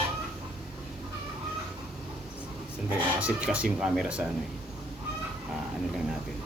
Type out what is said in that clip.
Sandali, nakasit kasi yung camera sa ano eh. Ano lang natin.